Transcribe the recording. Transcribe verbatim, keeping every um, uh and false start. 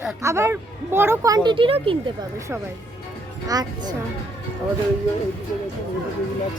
আবার বড় কোয়ান্টিটিরও কিনতে পাবে সবাই। আচ্ছা। আমাদের এই এইদিকে দেখুন, এইদিকে এগুলো আছে।